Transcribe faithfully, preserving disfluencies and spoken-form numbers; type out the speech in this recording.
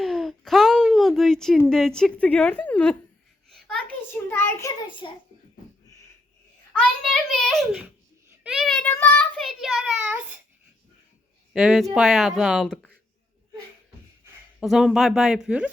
Kalmadı içinde. Çıktı, gördün mü? Bakın şimdi arkadaşlar. Annemin evini mahvediyoruz. Evet, bayağı dağıldık. O zaman bay bay yapıyoruz.